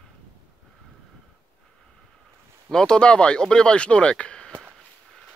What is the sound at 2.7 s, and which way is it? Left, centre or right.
Speech, centre.